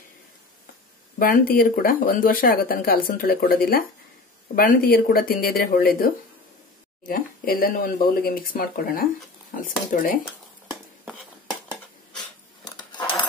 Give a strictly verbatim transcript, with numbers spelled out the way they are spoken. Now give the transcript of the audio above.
ಬಾಣಂತಿಯರು ಕೂಡ ಒಂದು ವರ್ಷ ಆಗೋ ತನಕ ಹಲಸಿನ ತೊಳೆ ಕೊಡೋದಿಲ್ಲ. ಬಾಣಂತಿಯರು ಕೂಡ ತಿಂದಿದ್ರೆ ಒಳ್ಳೇದು. ಈಗ ಎಲ್ಲನೂ ಒಂದು ಬೌಲಿಗೆ ಮಿಕ್ಸ್ ಮಾಡ್ಕೊಳ್ಳೋಣ. ಹಲಸಿನ ತೊಳೆ.